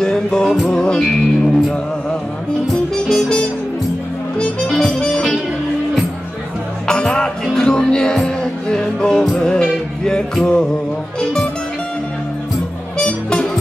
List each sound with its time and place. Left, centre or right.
0.0 s music: centre
3.1 s music: centre
4.4 s music: centre
6.9 s music: centre
12.9 s music: centre